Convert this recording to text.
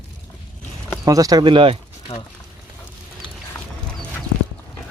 50 টাকা দিলে হয়? হ্যাঁ।